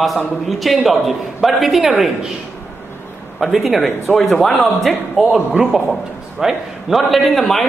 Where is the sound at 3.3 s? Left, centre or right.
Centre.